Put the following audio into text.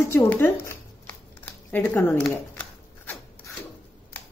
விட்டு எடுக்கணும் நீங்கள்.